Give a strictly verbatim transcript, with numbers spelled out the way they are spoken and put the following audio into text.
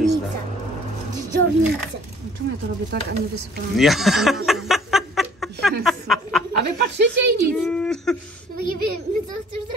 Dżdżownica. Czemu ja to robię tak, a nie wysypałam? Ja. Jezu. A wy patrzycie i nic. Bo nie wiem, co chcesz.